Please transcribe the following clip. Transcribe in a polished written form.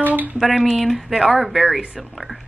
But I mean, they are very similar.